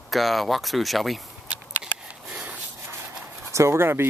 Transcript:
Walk through, shall we? So we're going to be